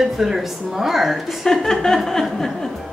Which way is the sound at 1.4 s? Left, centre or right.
Centre.